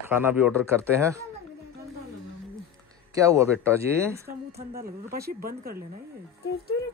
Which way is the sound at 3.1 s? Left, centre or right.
Centre.